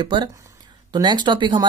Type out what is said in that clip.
पर। तो next topic हमारा।